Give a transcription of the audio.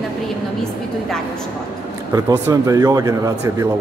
Na prijemnom ispitu i dalje u životu. Pretpostavljam da je i ova generacija bila